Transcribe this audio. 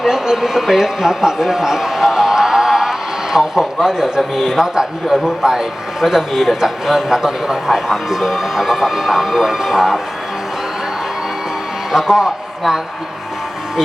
เอสเอิร์ธมิก Space ครับฝากด้วยนะครับ ของผมก็เดี๋ยวจะมีนอกจากที่พี่เอิร์ธพูดไป ก็จะมี The Jungle ครับ ตอนนี้กำลังถ่ายทำอยู่เลยนะครับ ก็ฝากติดตามด้วยครับ แล้วก็งานอีก